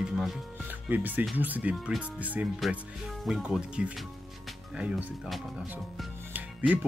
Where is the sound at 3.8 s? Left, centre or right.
Centre.